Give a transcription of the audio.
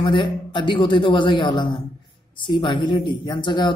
मध्ये अधिक होतं, इथं वजा घ्यावं लागणार. सी भागिले डी यांचं काय?